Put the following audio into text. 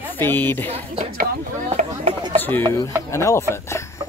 Feed to an elephant.